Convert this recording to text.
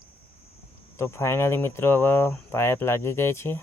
તો ફાઇનલી મિત્રો, હવે પાઇપ લાગી ગઈ છે.